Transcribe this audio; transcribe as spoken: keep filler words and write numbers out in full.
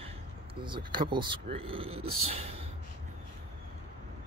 There's a couple screws.